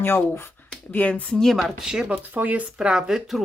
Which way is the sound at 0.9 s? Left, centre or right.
Left.